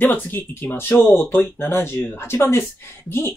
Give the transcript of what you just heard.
では次行きましょう。問い78番です。議。